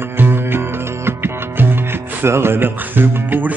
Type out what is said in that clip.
Teɣleq tewwurt